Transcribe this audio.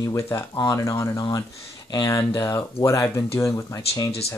With that on and on and on, and what I've been doing with my changes.